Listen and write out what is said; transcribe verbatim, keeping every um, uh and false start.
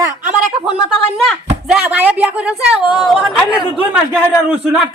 আমার একটা ফোন মাতালাম না যে ভাইয়া বিয়া করেছে ও। আরে তো দুই মাস গাহেরা রইছু না।